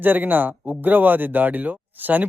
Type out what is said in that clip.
జరిగిన ఉగ్రవాది దాడిలో.